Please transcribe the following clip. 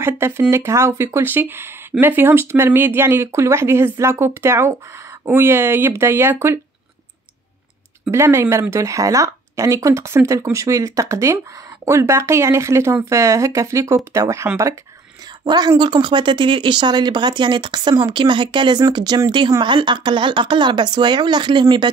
حتى في النكهة وفي كل شيء، ما فيهمش تمرميد، يعني كل واحد يهز la coupe تاعو ويبدا ياكل بلا ما يمرمدوا الحالة. يعني كنت قسمت لكم شوية للتقديم والباقي يعني خليتهم في هكا في les coupes تاعهم برك. وراح نقول لكم خواتاتي لي الإشارة اللي بغات يعني تقسمهم كيما هكا لازمك تجمديهم على الأقل 4 سوايع ولا خليهم يباتوا.